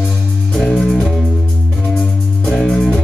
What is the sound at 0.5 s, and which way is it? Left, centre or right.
Music, centre.